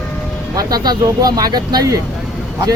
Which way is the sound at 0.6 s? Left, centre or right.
Right.